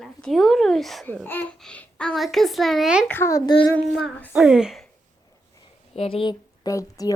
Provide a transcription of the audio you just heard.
Diyorsun. Ama kızlar el kaldırılmaz. Yere git bekliyor.